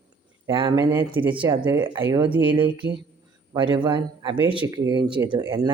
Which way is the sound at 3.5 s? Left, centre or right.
Centre.